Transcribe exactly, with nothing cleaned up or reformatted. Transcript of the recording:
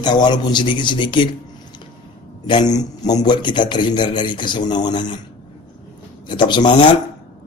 Walaupun sedikit-sedikit dan membuat kita terhindar dari kesewenang-wenangan. Tetap semangat.